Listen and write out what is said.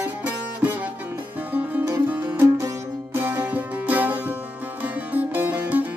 (no speech)